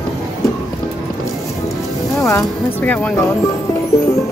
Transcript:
Oh well, at least we got one gold.